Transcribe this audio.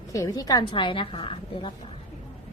โอเควิธีการใช้นะคะอ่ะพี่เต้รับตา